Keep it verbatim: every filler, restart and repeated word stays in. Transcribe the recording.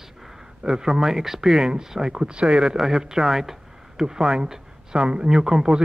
Uh, from my experience, I could say that I have tried to find some new compositions.